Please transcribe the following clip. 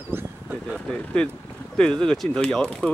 对对对对，对着这个镜头摇，会。